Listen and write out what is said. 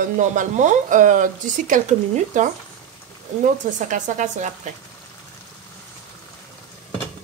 Normalement, d'ici quelques minutes, hein, notre sakasaka sera prêt.